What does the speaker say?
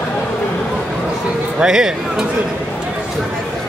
Right here.